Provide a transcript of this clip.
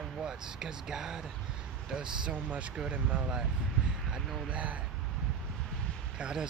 What, because God does so much good in my life. I know that. God has